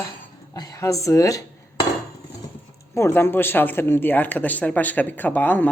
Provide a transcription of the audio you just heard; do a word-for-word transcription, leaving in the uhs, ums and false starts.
Ay, hazır. Buradan boşaltırım diye arkadaşlar başka bir kaba alma.